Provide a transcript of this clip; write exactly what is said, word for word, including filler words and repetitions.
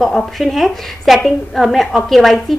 Option है setting में के वाई सी।